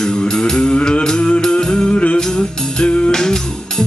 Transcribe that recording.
Do do do do do do do do do.